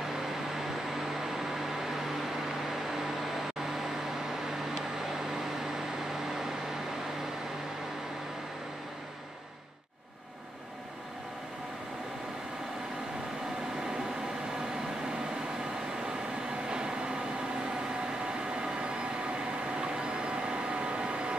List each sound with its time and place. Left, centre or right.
0.6 s vehicle: centre
6.3 s microwave oven: centre
16.6 s vehicle: right
18.2 s vehicle: right